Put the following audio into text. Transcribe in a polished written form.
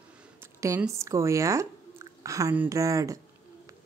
10 square 100.